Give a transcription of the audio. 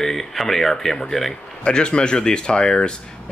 How many RPM we're getting. I just measured these tires.